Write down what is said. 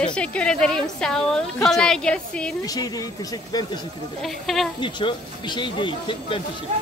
Teşekkür ederim, sağ ol. Kolay gelsin. Bir şey değil, ben teşekkür ederim. Niço bir şey değil, tek ben teşekkür.